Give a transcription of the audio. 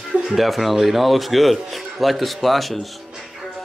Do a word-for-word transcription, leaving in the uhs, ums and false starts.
Definitely. No, it looks good. I like the splashes.